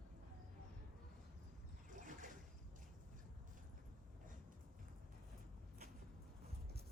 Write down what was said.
(no speech)